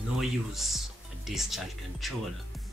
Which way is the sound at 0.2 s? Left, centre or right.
Centre.